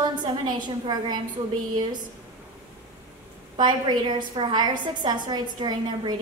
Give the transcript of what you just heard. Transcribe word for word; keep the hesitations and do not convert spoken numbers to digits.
Insemination programs will be used by breeders for higher success rates during their breeding.